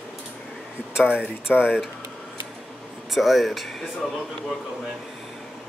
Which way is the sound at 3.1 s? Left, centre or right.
Centre.